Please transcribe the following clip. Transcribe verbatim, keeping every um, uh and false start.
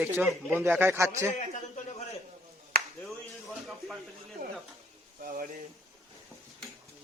দেখছো বন্ধু একাই খাচ্ছে।